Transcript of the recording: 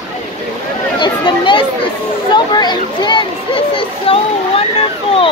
It's the mist is super intense. This is so wonderful.